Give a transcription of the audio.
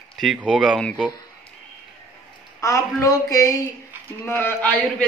ठीक होगा उनको। आप लोग এই আয়ুর্বেদ।